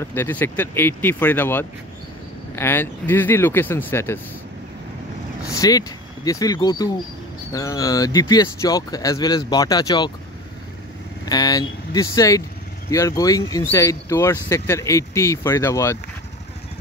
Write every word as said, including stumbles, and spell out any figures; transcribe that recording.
That is Sector eighty Faridabad, and this is the location status. Straight, this will go to uh, D P S Chowk as well as Bata Chowk, and this side you are going inside towards Sector eighty Faridabad.